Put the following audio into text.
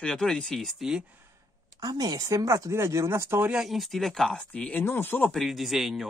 Sceneggiatore di Sisti, a me è sembrato di leggere una storia in stile Casti, e non solo per il disegno.